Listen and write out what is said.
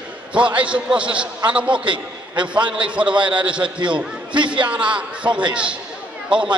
For IJsselcrossers Anna Mokking. And finally for the Wijrijders uit Tiel, Viviana van Hees. Allemaal.